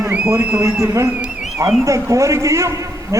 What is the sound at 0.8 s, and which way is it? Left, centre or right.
A man's voice, right.